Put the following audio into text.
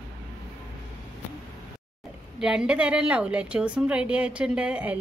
രണ്ട് തരം love ലെറ്റേഴ്സും ready ആയിട്ടുണ്ട്.